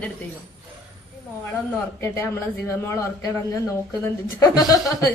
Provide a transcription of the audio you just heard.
എടുത്തേക്കും. മോളൊന്ന് ഉറക്കട്ടെ, നമ്മളെ ശിവമോളെ ഉറക്കണം ഞാൻ നോക്കുന്നുണ്ട്.